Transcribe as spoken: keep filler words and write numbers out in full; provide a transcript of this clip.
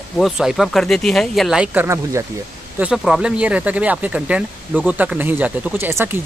वो swipe up कर देती है या लाइक करना भूल जाती है। तो इसमें प्रॉब्लम ये रहता है कि भाई आपके कंटेंट लोगों तक नहीं जाते। तो कुछ ऐसा कीजिए।